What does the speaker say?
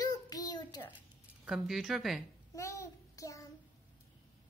Computer. Computer पे? नहीं, क्या?